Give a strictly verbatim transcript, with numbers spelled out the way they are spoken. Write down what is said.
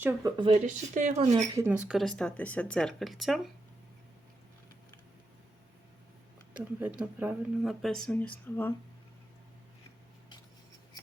Щоб вирішити його, необхідно скористатися дзеркальцем. Там видно правильно написані слова.